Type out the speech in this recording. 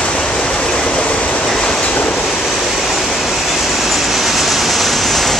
(no speech)